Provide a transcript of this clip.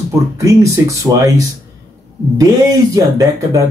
Por crimes sexuais desde a década